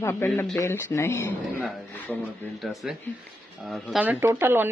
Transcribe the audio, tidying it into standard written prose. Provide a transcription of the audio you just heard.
ভাববেন না বেল্ট নাই। না, এই যে কোমর বেল্ট আছে। আর তো আমরা টোটাল।